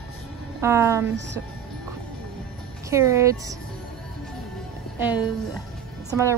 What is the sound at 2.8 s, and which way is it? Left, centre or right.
Speech, centre.